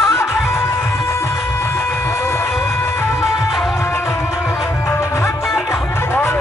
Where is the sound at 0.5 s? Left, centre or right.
Left.